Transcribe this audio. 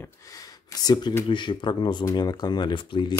Все предыдущие прогнозы у меня на канале в плейлисте.